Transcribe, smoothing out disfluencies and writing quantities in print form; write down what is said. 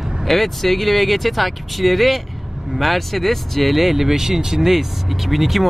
Evet sevgili VGT takipçileri, Mercedes CL55'in içindeyiz. 2002.